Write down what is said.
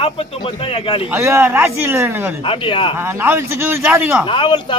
49 தான் என் காலி. ஐயோ, ராசி இல்லை எனக்கு அது. அப்படியா? நாவல்ஸ் கிவில்ஸ் ஆடிங்க. நாவல்.